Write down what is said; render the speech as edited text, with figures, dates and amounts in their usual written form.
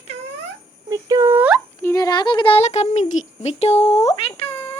ಬಿಟ್ಟು ನಿನ್ನ ರಾಗದಾಲ ಕಮ್ಮಿಜ್ಜಿ ಬಿಟ್ಟು.